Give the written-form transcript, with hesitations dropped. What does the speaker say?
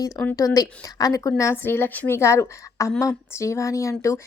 ఉంటుంది అనుకున్న శ్రీలక్ష్మి గారు అమ్మ శ్రీవాణి అంటూ.